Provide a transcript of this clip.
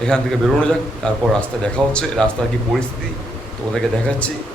এখান থেকে বেরোনো যাক, তারপর রাস্তায় দেখা হচ্ছে, রাস্তার কি পরিস্থিতি তোমাদেরকে দেখাচ্ছি।